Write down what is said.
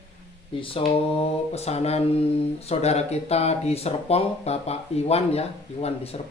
Pisau pesanan saudara kita di Serpong, Bapak Iwan ya, Iwan di Serpong.